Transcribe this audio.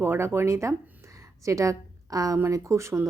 পরোটা করে নিতাম, সেটা মানে খুব সুন্দর।